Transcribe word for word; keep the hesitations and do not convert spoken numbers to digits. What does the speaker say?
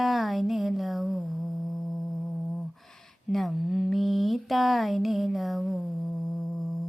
ತಾಯ್ ನೆಲವು, ನಮ್ಮೀ ತಾಯ್ ನೆಲವು.